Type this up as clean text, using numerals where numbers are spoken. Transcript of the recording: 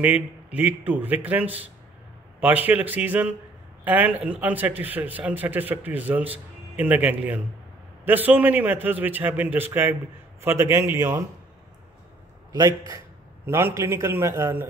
May lead to recurrence, partial excision, and unsatisfactory results in the ganglion. There are so many methods which have been described for the ganglion, like non-clinical.